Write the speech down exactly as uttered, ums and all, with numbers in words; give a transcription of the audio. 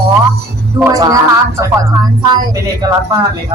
ด้วยนะคะตะขอช้างใช่ เป็นเอกลักษณ์มากเลยครับ.